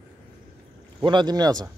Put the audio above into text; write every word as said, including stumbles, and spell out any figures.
Bună dimineața!